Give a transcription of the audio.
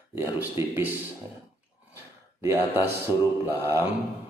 Ya, harus tipis. Di atas huruf lam.